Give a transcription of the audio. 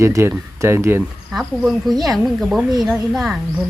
เย็นๆ ใจเย็น หาผู้เบิ่งผู้แยงมึงก็บ่มีเนาะอีนางเพิ่น